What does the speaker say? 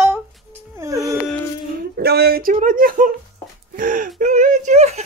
Tingnan mo yung itsura niya. Tingnan mo yung itsura.